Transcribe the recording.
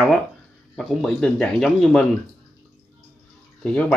Á mà cũng bị tình trạng giống như mình thì các bạn.